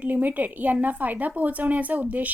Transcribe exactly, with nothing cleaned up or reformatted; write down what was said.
Limited यांना फायदा पोहोचवण्याचा उद्देश.